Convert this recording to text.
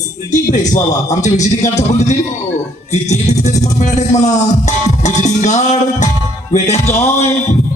Printing press, वा वा. आमचे व्हिजिटिंग कार्ड छापून देतील. किती बिझनेस मिळालेत मला. Visiting card, wait and joy.